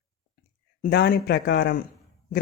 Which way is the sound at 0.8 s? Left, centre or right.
Left.